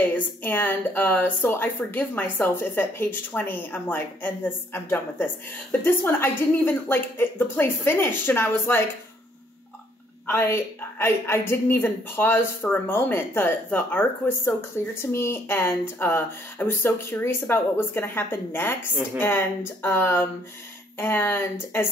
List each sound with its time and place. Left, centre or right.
0.1 s a woman's voice: left
10.2 s a woman's voice: left